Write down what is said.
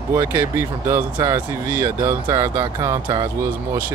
Boy KB from Dubs and Tires TV at dubsandtires.com. Tires, wheels, and more shit.